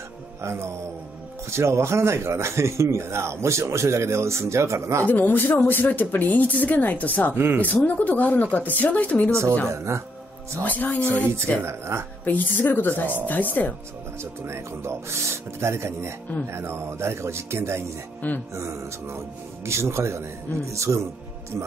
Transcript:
こちらはわからないからな、意味がな。面白い面白いだけで済んじゃうからな。でも面白い面白いってやっぱり言い続けないとさ、そんなことがあるのかって知らない人もいるわけじゃん。そうだよな。面白いね。そう言い続けないよな。やっぱ言い続けることは大事だよ。そう、だからちょっとね、今度、また誰かにね、誰かを実験台にね、うん、その、義手の彼がね、すごいもん、今、